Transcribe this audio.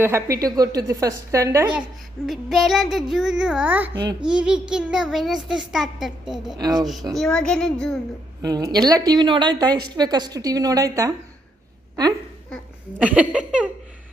Happy to go to the first standard? ಬೇರೆ June. ಈ ವೀಕಿಂದ Wednesday start ಆಗ್ತದೆ. ಹೌದು. ಇವಾಗೇನೆ ಜೂನು. ಎಲ್ಲ ಟಿವಿ ನೋಡಾಯ್ತಾ? ಎಷ್ಟು ಬೇಕಷ್ಟು ಟಿವಿ ನೋಡಾಯ್ತಾ? ಹಾಂ.